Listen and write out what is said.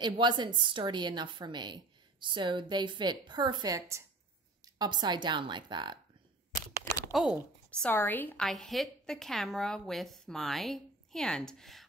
It wasn't sturdy enough for me. So they fit perfect upside down like that. Oh, sorry, I hit the camera with my hand.